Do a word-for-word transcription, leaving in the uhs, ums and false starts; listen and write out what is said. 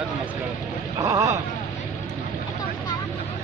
हाँ।